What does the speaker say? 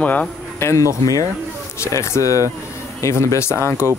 En nog meer. Het is echt een van de beste aankopen.